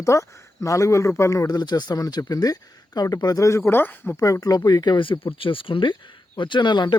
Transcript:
4,000 రూపాయలను విడుదల చేస్తామని చెప్పింది. కాబట్టి ప్రతిరోజు కూడా 31 లోపు ఈకేవైసీ పూర్తి చేసుకోండి. వచ్చే నెల అంటే